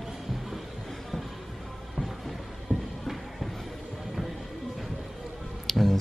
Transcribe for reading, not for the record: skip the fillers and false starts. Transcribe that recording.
And